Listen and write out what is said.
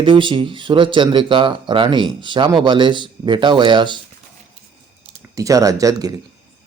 दिवशी सुरतचंद्रिका राणी श्यामबालेस भेटावयास तिच्या राज्यात गेली.